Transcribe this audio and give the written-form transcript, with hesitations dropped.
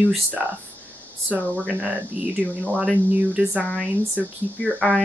New stuff. So we're gonna be doing a lot of new designs, so keep your eye